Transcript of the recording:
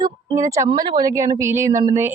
ഇങ്ങനെ ചമ്മൽ പോലെയൊക്കെയാണ് ഫീൽ ചെയ്യുന്നുണ്ടെന്ന്.